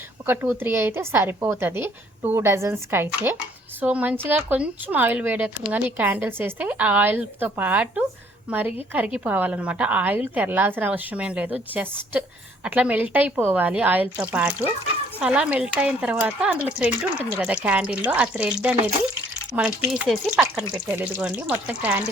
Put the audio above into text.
ఒక 2-3 అయితే సరిపోతుంది 2 డజన్స్కి అయితే. సో మంచిగా కొంచెం ఆయిల్ వేడెక్కగానే ఈ క్యాండిల్స్ వేస్తే ఆ ఆయిల్తో పాటు మరిగి కరిగిపోవాలన్నమాట. ఆయిల్ తెరలాల్సిన అవసరం ఏం లేదు, జస్ట్ అట్లా మెల్ట్ అయిపోవాలి ఆయిల్తో పాటు. అలా మెల్ట్ అయిన తర్వాత అందులో థ్రెడ్ ఉంటుంది కదా క్యాండిల్లో, ఆ థ్రెడ్ అనేది మనం తీసేసి పక్కన పెట్టాలి. ఇదిగోండి మొత్తం క్యాండిల్.